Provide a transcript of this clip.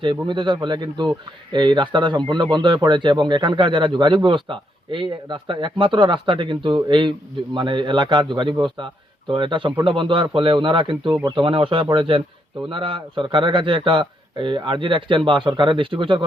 এই ভূমিধসের ফলে কিন্তু এই রাস্তাটা সম্পূর্ণ বন্ধ হয়ে পড়েছে এবং এখানকার যারা যোগাযোগ ব্যবস্থা, এই রাস্তা একমাত্র রাস্তাটি কিন্তু এই মানে এলাকার যোগাযোগ ব্যবস্থা, তো এটা সম্পূর্ণ বন্ধ হওয়ার ফলে ওনারা কিন্তু বর্তমানে অসহায় পড়েছেন। তো ওনারা সরকারের কাছে একটা আর্জি রাখছেন বা সরকারের দৃষ্টিগোচর।